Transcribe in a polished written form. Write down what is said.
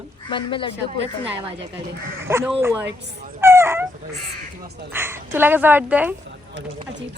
मन में लड्डू. शब्दच नाही माझ्याकडे, नो वर्ड्स. तुला कसं वाटतंय?